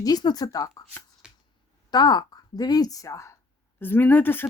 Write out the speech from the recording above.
Дійсно це так? Так, дивіться. Змінити.